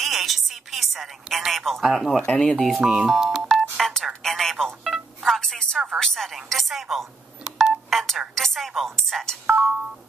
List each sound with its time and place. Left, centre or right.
0.0 s a woman's voice: centre
2.8 s speech: centre
3.7 s telephone dialing: centre
4.2 s telephone: centre
5.9 s speech: centre
9.5 s speech: centre